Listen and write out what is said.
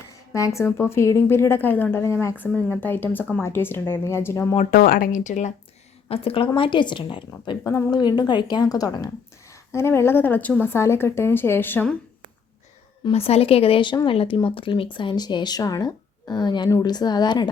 Maximum ഇപ്പോൾ feeding പീരീഡൊക്കെ ആയതുകൊണ്ട് തന്നെ ഞാൻ മാക്സിമം ഇങ്ങനത്തെ ഐറ്റംസൊക്കെ മാറ്റി വെച്ചിട്ടുണ്ടായിരുന്നു. ഈ അജിനോമോട്ടോ അടങ്ങിയിട്ടുള്ള വസ്തുക്കളൊക്കെ മാറ്റി വെച്ചിട്ടുണ്ടായിരുന്നു. അപ്പോൾ ഇപ്പോൾ നമ്മൾ വീണ്ടും കഴിക്കാനൊക്കെ തുടങ്ങണം. അങ്ങനെ വെള്ളമൊക്കെ തിളച്ചു, മസാലയൊക്കെ ഇട്ടതിന് ശേഷം മസാലയ്ക്ക് ഏകദേശം വെള്ളത്തിൽ മൊത്തത്തിൽ മിക്സ് ആയതിന് ശേഷമാണ് ഞാൻ നൂഡിൽസ് സാധാരണ.